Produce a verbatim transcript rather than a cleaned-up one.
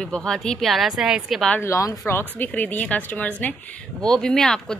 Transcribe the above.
बहुत ही प्यारा सा है। इसके बाद लॉन्ग फ्रॉक्स भी ख़रीदी हैं कस्टमर्स ने, वो भी मैं आपको।